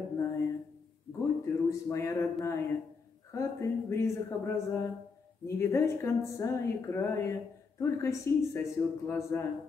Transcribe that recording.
Родная, гой ты, Русь моя родная, хаты в ризах образа, не видать конца и края, только синь сосет глаза.